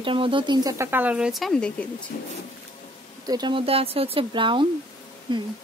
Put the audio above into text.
এটার মধ্যেও 3-4টা কালার রয়েছে, আমি দেখিয়ে দিচ্ছি। তো এটার মধ্যে আছে হচ্ছে ব্রাউন।